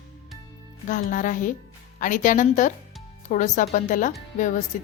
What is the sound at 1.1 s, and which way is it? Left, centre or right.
A woman's voice, left.